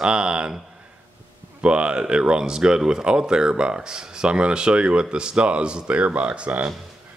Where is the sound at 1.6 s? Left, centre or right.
Right.